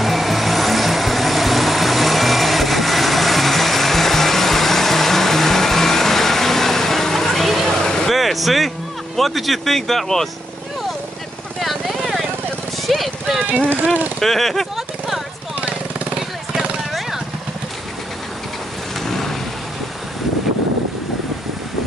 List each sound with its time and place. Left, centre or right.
0.0 s vehicle: centre
8.1 s music: centre
11.6 s vehicle: centre
12.8 s clip-clop: centre
13.8 s speech: right
14.2 s a sound: centre
16.2 s vehicle: centre
19.0 s vehicle: centre